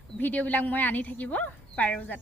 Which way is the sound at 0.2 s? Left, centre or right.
Left.